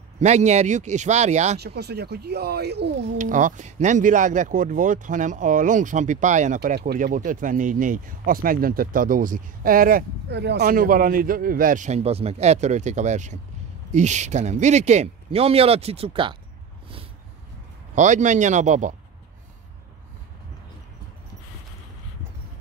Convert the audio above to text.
Megnyerjük, és várjál! És akkor azt mondják, hogy jaj, ó. Nem világrekord volt, hanem a Longchampi pályának a rekordja volt 54-4. Azt megdöntötte a Dózi. Erre Anu valami verseny, bazd meg. Eltörölték a versenyt. Istenem! Vilikém, nyomja a cicukát! Hagyj menjen a baba!